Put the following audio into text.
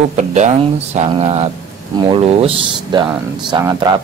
Pedang sangat mulus dan sangat rapi.